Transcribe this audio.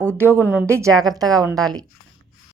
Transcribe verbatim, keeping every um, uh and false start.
ఉద్యోగుల నుండి జాగ్రత్తగా ఉండాలి.